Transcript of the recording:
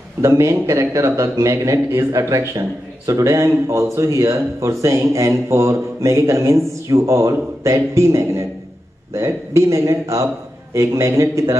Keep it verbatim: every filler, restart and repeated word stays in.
The main character of the magnet is attraction. So today I am also here for saying and for making convince you all that be magnet. That be magnet, आप एक magnet की तरह।